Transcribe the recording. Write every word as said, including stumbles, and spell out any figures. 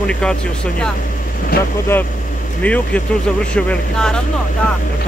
Komunikaciju sa njim. Da. Tako da Mijuk je tu završio veliki posao. Naravno, da.